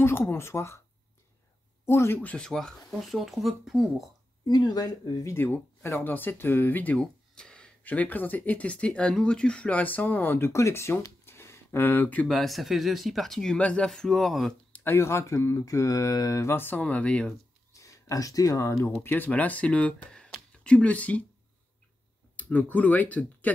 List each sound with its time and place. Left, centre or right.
0.0 s speech: left
1.9 s speech: left
2.2 s speech: centre
4.5 s speech: left
5.2 s speech: left
7.0 s a sound: centre
7.8 s speech: left
10.5 s speech: left
12.3 s speech: centre
14.7 s speech: left
16.5 s speech: left
17.7 s speech: left
19.0 s speech: left
22.4 s speech: left